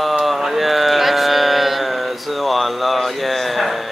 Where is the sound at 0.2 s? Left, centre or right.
Centre.